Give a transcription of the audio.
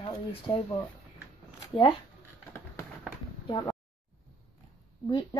Out these two, but yeah. Yeah.